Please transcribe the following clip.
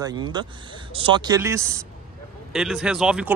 Ainda, só que eles resolvem.